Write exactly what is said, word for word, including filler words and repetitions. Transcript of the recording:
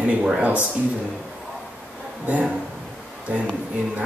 Anywhere else, even then, than in